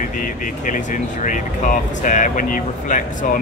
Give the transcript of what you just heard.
The Achilles injury, the calf tear, when you reflect on